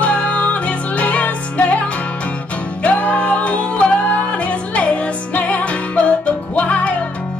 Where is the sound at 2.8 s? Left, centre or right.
Left.